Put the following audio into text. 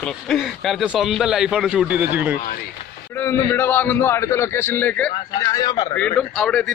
കാരണം സ്വന്തം ലൈഫാണ് ഷൂട്ട് ചെയ്ത് വെച്ചിരിക്കുന്നത്. ഇവിടെ നിന്നും വിട വാങ്ങുന്നു. അടുത്ത ലൊക്കേഷനിലേക്ക് വീണ്ടും അവിടെ എത്തി.